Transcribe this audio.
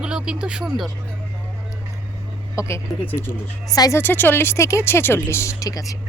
গুলো কিন্তু সুন্দর। ওকে, থেকে 46। সাইজ হচ্ছে 40 থেকে 46, ঠিক আছে।